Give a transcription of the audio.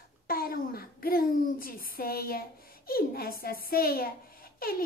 para uma grande ceia. E nessa ceia ele